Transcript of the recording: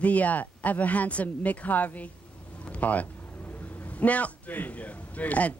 The ever handsome Mick Harvey. Hi. Now,